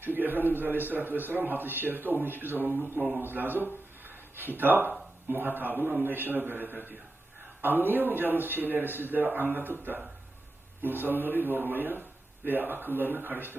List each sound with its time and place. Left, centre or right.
0.0 s a man's voice: right